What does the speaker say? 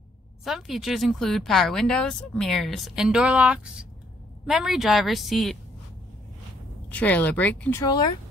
Some features include power windows, mirrors, and door locks, memory driver's seat, trailer brake controller,